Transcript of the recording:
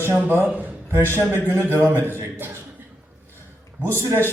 Çarşamba, Perşembe günü devam edecektir. Bu süreç.